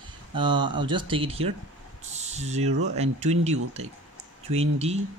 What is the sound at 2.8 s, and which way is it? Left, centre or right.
Speech, centre.